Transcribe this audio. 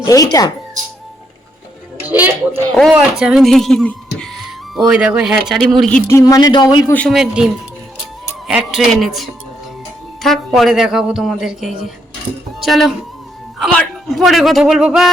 এইটা? ও আচ্ছা, আমি দেখিনি। ওই দেখো হ্যাচারি মুরগির ডিম, মানে ডবল কুসুমের ডিম এক ট্রে এনেছে। থাক, পরে দেখাবো তোমাদেরকে। এই যে চলো আবার পরে কথা বলবো, বাই।